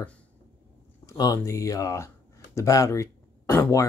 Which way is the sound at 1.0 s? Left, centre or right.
Left.